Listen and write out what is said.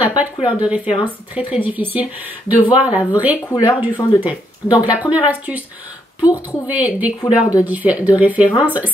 N'a pas de couleur de référence, c'est très très difficile de voir la vraie couleur du fond de teint. Donc la première astuce pour trouver des couleurs de référence,